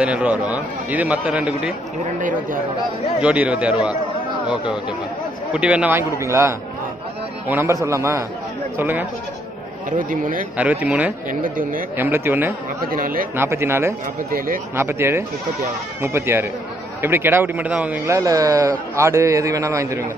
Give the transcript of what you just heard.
17 ரூபா வரும். இது மற்ற ரெண்டு குட்டி? இது ரெண்டு 26 ரூபா. ஜோடி 26 ரூபா. ஓகே ஓகேப்பா. குட்டி வேணா வாங்கி கொடுப்பீங்களா? உங்கள் நம்பர் சொல்லலாமா? சொல்லுங்கள். 63 63 81 81 44 44 47 47 36. 36. எப்படி கெடா குட்டி மட்டும் தான் வாங்குவீங்களா, இல்லை ஆடு எது வேணாலும் வாங்கி தருவீங்களா?